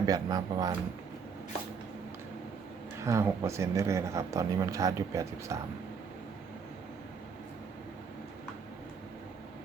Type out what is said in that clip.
แบตมาประมาณ 5-6% ได้เลยนะครับ ตอนนี้มันชาร์จอยู่ 83